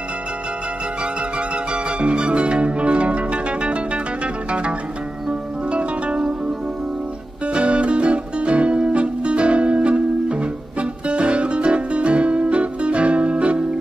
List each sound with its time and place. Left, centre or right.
1.5 s music: right
4.5 s zither: right
5.7 s music: right
7.4 s music: right